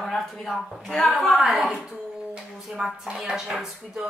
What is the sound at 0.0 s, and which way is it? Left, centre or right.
A woman's voice, centre.